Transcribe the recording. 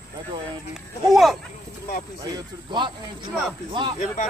Back up, Andrew. Who up? Put your mouthpiece in. Block, Andrew. Put your mouthpiece in. Everybody.